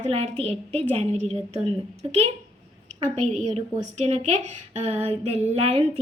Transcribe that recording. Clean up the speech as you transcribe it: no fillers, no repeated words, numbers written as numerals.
1908 ജനുവരി 21. Okay, അപ്പോൾ ഈ ഒരു ക്വസ്റ്റ്യനൊക്കെ ഇതെല്ലാവരും.